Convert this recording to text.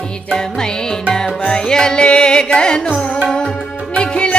నిజమైన బయలేగను నిఖిల.